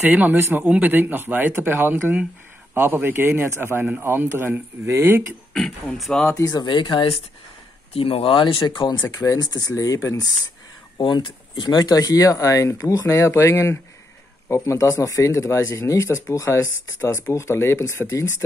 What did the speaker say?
Thema müssen wir unbedingt noch weiter behandeln, aber wir gehen jetzt auf einen anderen Weg. Und zwar dieser Weg heißt die moralische Konsequenz des Lebens. Und ich möchte euch hier ein Buch näher bringen. Ob man das noch findet, weiß ich nicht. Das Buch heißt Das Buch der Lebensverdienste.